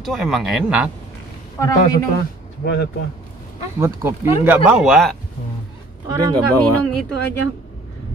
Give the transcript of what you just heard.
Itu emang enak. Orang minum. Coba satu. Buat kopi nggak bawa. Orang nggak minum itu aja.